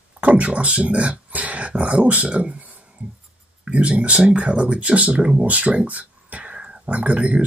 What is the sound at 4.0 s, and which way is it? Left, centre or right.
Speech, right.